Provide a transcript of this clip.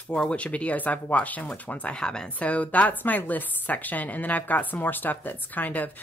for which videos I've watched and which ones I haven't. So that's my list section. And then I've got some more stuff that's kind of